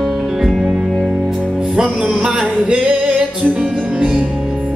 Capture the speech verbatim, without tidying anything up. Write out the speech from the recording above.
From the mighty to the meek.